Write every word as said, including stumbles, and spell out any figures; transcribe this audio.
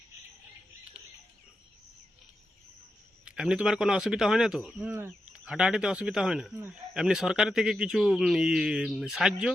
এমনি তোমার কোনো অসুবিধা হয় না তো? না। হাঁটাহাঁটিতে অসুবিধা হয় না? না। এমনি সরকারের থেকে কিছু উম, ই, সাহায্য?